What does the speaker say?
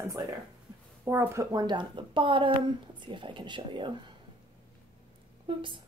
Later. Or I'll put one down at the bottom. Let's see if I can show you. Oops.